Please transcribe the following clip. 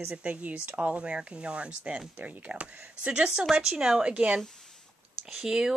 If they used all American yarns, then there you go. So just to let you know, again, Hue.